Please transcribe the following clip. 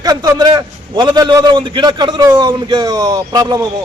ಯಾಕಂತಂದ್ರೆ ಹೊಲದಲ್ಲಿ ಹೋದ್ರೆ ಒಂದು ಗಿಡ ಕಡಿದ್ರು ಅವನಿಗೆ ಪ್ರಾಬ್ಲಮ್.